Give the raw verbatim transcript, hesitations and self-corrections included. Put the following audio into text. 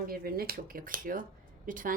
Birbirine çok yakışıyor. Lütfen.